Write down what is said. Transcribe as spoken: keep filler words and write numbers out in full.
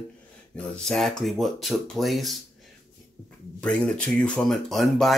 You know, exactly what took place, bringing it to you from an unbiased.